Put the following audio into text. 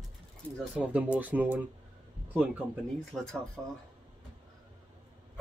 These are some of the most known clothing companies: Lattafa,